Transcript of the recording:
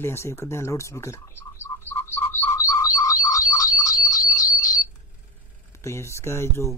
यहाँ से कर दें लाउड स्पीकर। तो ये इसका जो।